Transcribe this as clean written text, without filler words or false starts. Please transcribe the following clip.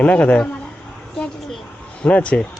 என்ன கதை? என்னாச்சு?